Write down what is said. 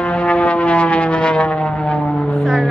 So